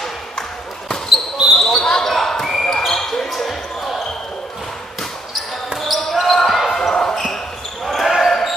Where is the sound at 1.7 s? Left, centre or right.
Left.